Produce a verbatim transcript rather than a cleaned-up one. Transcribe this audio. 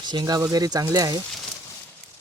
शेंगा वगैरे चांगले आहे.